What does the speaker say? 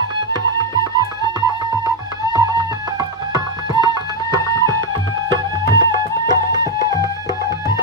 (no speech)